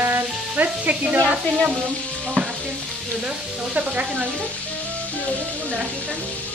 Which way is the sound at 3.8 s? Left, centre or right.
Right.